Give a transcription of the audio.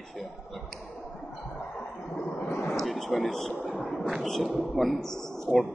Here. Okay, this one is 14.